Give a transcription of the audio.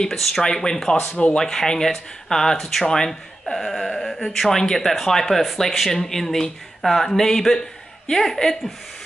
Keep it straight when possible, like hang it to try and get that hyperflexion in the knee. But yeah, it